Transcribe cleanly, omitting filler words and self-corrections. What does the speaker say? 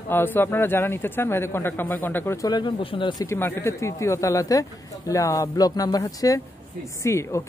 So আপনারা যারা নিতে চান ভাইদের contact number contact করে চলে আসবেন বসুন্ধরা সিটি মার্কেটের তৃতীয় তলাতে, ব্লক নাম্বার হচ্ছে সি। ওকে।